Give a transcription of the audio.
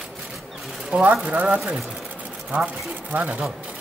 Polako, rašaj se. Tako, Lana, dole.